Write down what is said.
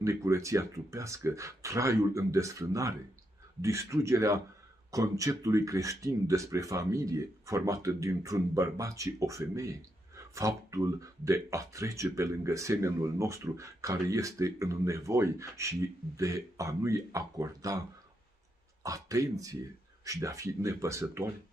Necurăția trupească, traiul în desfrânare, distrugerea conceptului creștin despre familie formată dintr-un bărbat și o femeie, faptul de a trece pe lângă semenul nostru care este în nevoi și de a nu-i acorda atenție și de a fi nepăsători.